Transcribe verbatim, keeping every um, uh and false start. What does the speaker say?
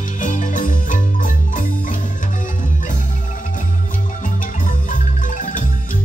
(no speech)